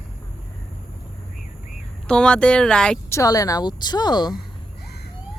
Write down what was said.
তোমাদের রাইট চলে না, বুঝছো?